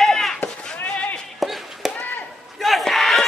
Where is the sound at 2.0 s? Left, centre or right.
Left.